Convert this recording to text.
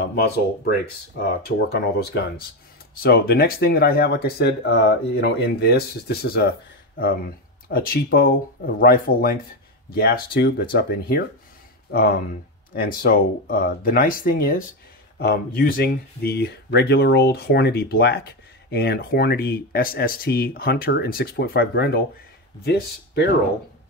Muzzle brakes to work on all those guns. So the next thing that I have, like I said, you know, in this is a cheapo rifle length gas tube that's up in here. And so the nice thing is using the regular old Hornady Black and Hornady SST Hunter in 6.5 Grendel, this barrel